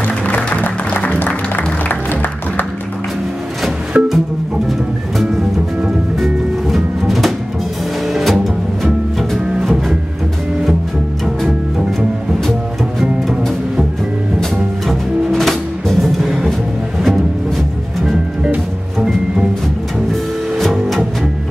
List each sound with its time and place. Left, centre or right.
0.4 s music: left
3.9 s music: right
6.1 s music: centre
14.9 s music: centre
20.7 s music: centre